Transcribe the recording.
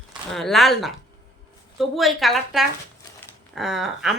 লাল না, তবুও এই কালারটা আমার।